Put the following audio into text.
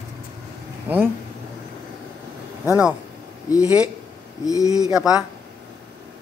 Hmm? Ano? Ihi? Iihi ka pa?